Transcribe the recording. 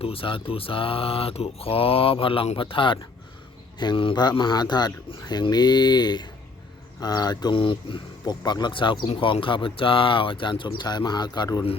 ธุสาธุสาธุขอพลังพระธาตุ แห่งพระมหาธาตุแห่งนี้ จงปกปักรักษาคุ้มครองข้าพเจ้า อาจารย์สมชายมหาการุณ